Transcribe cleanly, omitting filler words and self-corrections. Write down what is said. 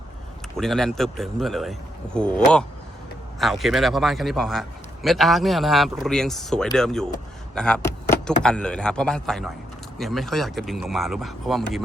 โหนี่ก็แน่นตึบเลยเพื่อนๆเลยโอ้โห โอเคไม่เป็นไรพ่อบ้านแค่นี้พอฮะเม็ดอาร์คเนี่ยนะครับเรียงสวยเดิมอยู่นะครับ ทุกอันเลยนะครับพ่อบ้านใส่หน่อยเนี่ยไม่ค่อยอยากจะดึงลงมารู้ป่ะเพราะว่าบางที